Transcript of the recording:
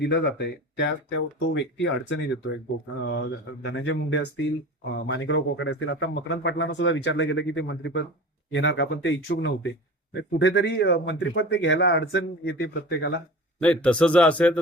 दिलं जातंय त्या त्या तो व्यक्ती अडचणीत येतोय. धनंजय मुंडे असतील, माणिकराव कोकाटे असतील, आता मकरंद पाटलांना सुद्धा विचारलं गेलं की ते मंत्रिपद घेणार का, पण ते इच्छुक नव्हते. म्हणजे कुठेतरी मंत्रिपद ते घ्यायला अडचण येते प्रत्येकाला. नाही, तसं जर असेल तर.